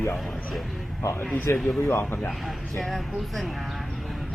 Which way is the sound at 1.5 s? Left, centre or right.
Centre.